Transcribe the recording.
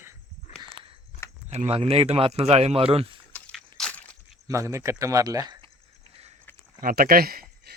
आणि मागणे एकदम आतनं जाळे मारून मागणे कट्ट मारल्या. आता काय?